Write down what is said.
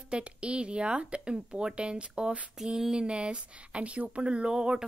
That area the importance of cleanliness, and he opened a lot of